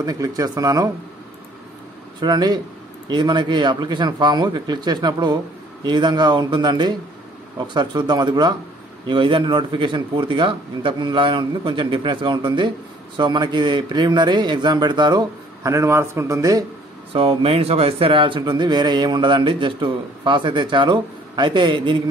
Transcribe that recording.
Click చేస్తున్నాను. చూడండి, ఇది మనకి application form. Click చేసినప్పుడు ఈ విధంగా ఉంటుందండి. ఒకసారి చూద్దాం అది కూడా. ఇగో ఇదండి నోటిఫికేషన్ పూర్తిగా ఇంతకుముందు లాగానే ఉంటుంది, కొంచెం డిఫరెన్స్గా ఉంటుంది. సో మనకి ప్రిలిమినరీ ఎగ్జామ్ పెడతారు, 100 మార్క్స్ ఉంటుంది. సో మెయిన్స్ ఒక ఎస్సే రాయాల్సి ఉంటుంది, వేరే ఏమి ఉండదండి, జస్ట్ పాస్ అయితే చాలు. అయితే దీనికి.